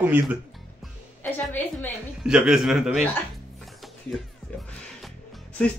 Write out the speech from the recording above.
Comida. Eu já vi esse meme. Já viu esse meme também? Já. Meu Deus do céu. Vocês